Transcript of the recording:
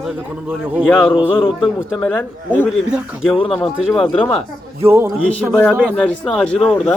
Konumda oynuyor. Ya Rosa Rod'da muhtemelen ne bileyim Gavur'un avantajı vardır ama Yo, onun Yeşil bayağı bir enerjisini harcadı orada.